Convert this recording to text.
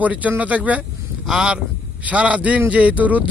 পরিচ্ছন্ন থাকবে। আর সারা দিন যেহেতু রোদ।